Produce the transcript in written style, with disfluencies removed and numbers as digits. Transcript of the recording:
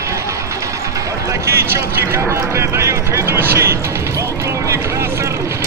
Вот такие четкие команды дает ведущий полковник Насер.